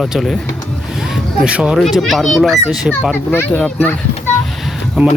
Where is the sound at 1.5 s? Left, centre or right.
Centre.